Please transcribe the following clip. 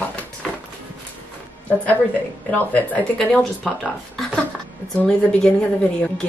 That's everything. It all fits. I think a nail just popped off. It's only the beginning of the video.